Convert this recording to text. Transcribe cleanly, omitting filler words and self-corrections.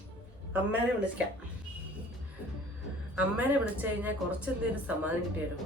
അമ്മേനെ വിളിക്കാം. അമ്മേനെ വിളിച്ചു കഴിഞ്ഞാൽ കുറച്ചെന്തെങ്കിലും സമാധാനം കിട്ടിയാലോ.